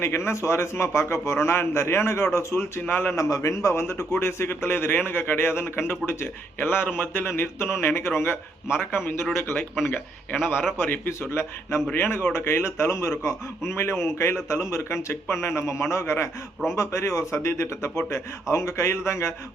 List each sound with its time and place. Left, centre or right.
0.0 s a man's voice: left
3.2 s a man's voice: left